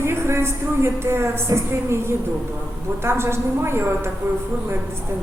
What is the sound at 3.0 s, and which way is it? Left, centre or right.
A woman's voice, right.